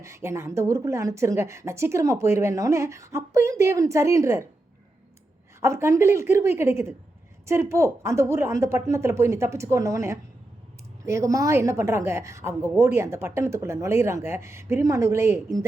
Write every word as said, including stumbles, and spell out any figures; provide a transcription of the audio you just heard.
என்னை அந்த ஊருக்குள்ளே அனுப்பிச்சிருங்க, நான் சீக்கிரமாக போயிடுவேன்னொடனே அப்பையும் தேவன் சரின்றார். அவர் கண்களில் கிருபை கிடைக்குது. சரி போ, அந்த ஊர் அந்த பட்டணத்தில் போய் நீ தப்பிச்சுக்கோன்னொடனே வேகமாக என்ன பண்ணுறாங்க, அவங்க ஓடி அந்த பட்டணத்துக்குள்ளே நுழையிறாங்க. பிரியமானவர்களே, இந்த